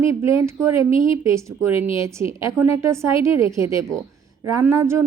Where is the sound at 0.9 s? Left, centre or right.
Centre.